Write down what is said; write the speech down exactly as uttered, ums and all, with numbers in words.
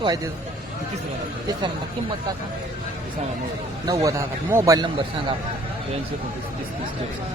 तिसऱ्यांदा. किंमत का सांग? नव्वद हजार. मोबाईल नंबर सांगा. त्र्याऐंशी एकोणतीस तीस तीस.